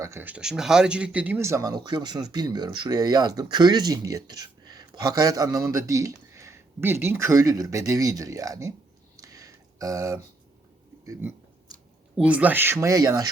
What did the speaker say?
Arkadaşlar. Şimdi haricilik dediğimiz zaman okuyor musunuz bilmiyorum. Şuraya yazdım. Köylü zihniyettir. Bu hakaret anlamında değil. Bildiğin köylüdür, bedevidir yani. Uzlaşmaya yanaşma.